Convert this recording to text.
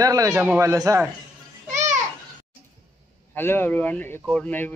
डर लगै छै मोबाइल से। हेलो एवरीवन, एक और नई।